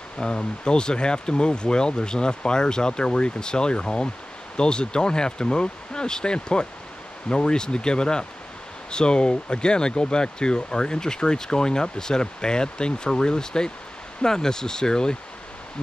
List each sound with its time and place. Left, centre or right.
0.2 s speech: left